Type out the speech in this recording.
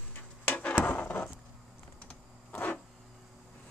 (no speech)